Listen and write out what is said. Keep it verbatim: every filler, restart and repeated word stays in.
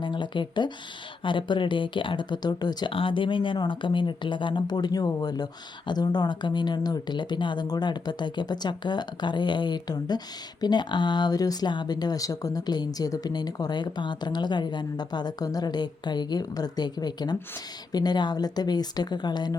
സാധനങ്ങളൊക്കെ ഇട്ട് അരപ്പ് റെഡിയാക്കി അടുപ്പത്തോട്ട് വെച്ച്. ആദ്യമേ ഞാൻ ഉണക്കമീൻ ഇട്ടില്ല, കാരണം പൊടിഞ്ഞു പോകുമല്ലോ, അതുകൊണ്ട് ഉണക്കമീനൊന്നും ഇട്ടില്ല. പിന്നെ അതും കൂടെ അടുപ്പത്താക്കി. അപ്പോൾ ചക്ക കറിയായിട്ടുണ്ട്. പിന്നെ ആ ഒരു സ്ലാബിന്റെ വശമൊക്കെ ഒന്ന് ക്ലീൻ ചെയ്തു. പിന്നെ ഇനി കുറേ പാത്രങ്ങൾ കഴുകാനുണ്ട്, അപ്പോൾ അതൊക്കെ ഒന്ന് റെഡിയാക്കി കഴുകി വൃത്തിയാക്കി വെക്കണം. പിന്നെ രാവിലത്തെ വേസ്റ്റൊക്കെ കളയാൻ.